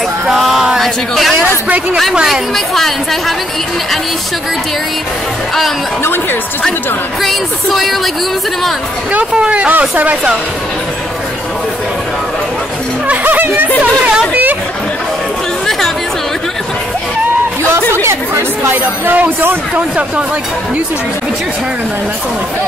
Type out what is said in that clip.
God. Anna's breaking a cleanse. I'm breaking my cleanse. I haven't eaten any sugar, dairy, No one cares. Just do the donut. Grains, soy, or legumes in a month. Go for it. Oh, try by itself. You're so happy. This is the happiest moment of my life. You also get first bite of No, don't, like, use your. If it's your turn, then that's only fair.